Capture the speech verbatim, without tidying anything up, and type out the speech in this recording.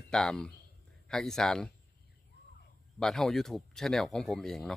ตาม ฮักอีสาน บ้านเฮา YouTube Channel ของผมเองเนาะ